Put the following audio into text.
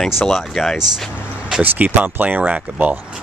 Thanks a lot, guys. Let's keep on playing racquetball.